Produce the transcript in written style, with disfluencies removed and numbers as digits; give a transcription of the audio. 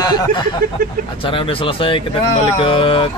Acara udah selesai, kita kembali ke